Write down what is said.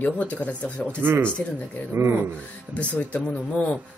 療法っていう形でお手伝いしてるんだけれども、やっぱりそういったものも。